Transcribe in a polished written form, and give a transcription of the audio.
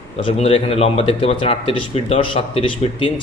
দর্শক বন্ধুরা, এখানে লম্বা দেখতে পাচ্ছেন 38 ফিট 10, 37 ফিট 3।